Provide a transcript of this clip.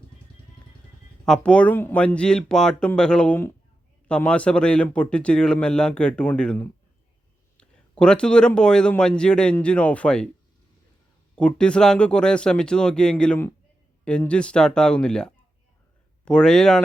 അപ്പോഴും വഞ്ചിയിൽ പാട്ടും ബഹളവും തമാശ പറയലും പൊട്ടിച്ചിരികളും എല്ലാം കേട്ടുകൊണ്ടിരുന്നു. കുറച്ചു ദൂരം പോയതും വഞ്ചിയുടെ എൻജിൻ ഓഫായി. കുട്ടി സ്രാങ്ക് കുറേ ശ്രമിച്ചു നോക്കിയെങ്കിലും എൻജിൻ സ്റ്റാർട്ടാകുന്നില്ല. പുഴയിലാണ്.